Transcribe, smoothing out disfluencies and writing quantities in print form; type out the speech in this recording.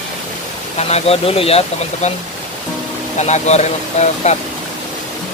Tanago dulu ya teman-teman. Tanago Real Cut.